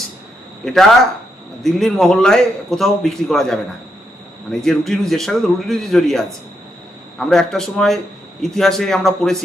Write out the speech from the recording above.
এটা দিল্লির মহল্লায় কোথাও বিক্রি করা যাবে না। মানে যে রুটি রুজি, এর সাথে তো রুটি রুজি জড়িয়ে আছে। আমরা একটা সময় ইতিহাসে আমরা পড়েছি।